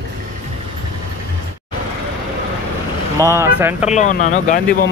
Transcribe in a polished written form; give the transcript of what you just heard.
మా సెంటర్లో ఉన్నాను, గాంధీ బొమ్మ.